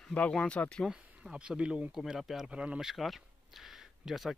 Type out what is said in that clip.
बागवान साथियों, आप सभी लोगों को मेरा प्यार भरा नमस्कार। जैसा